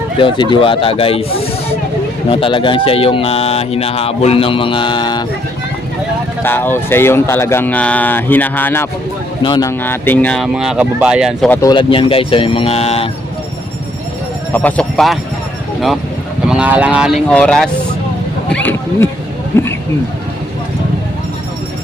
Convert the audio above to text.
Yun si Diwata, guys. No, talagang siya yung hinahabol ng mga tao. Siya yung talagang hinahanap, no, ng ating mga kababayan. So katulad niyan, guys, so yung mga papasok pa, no, sa mga alanganing oras.